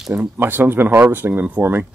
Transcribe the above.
And my son's been harvesting them for me.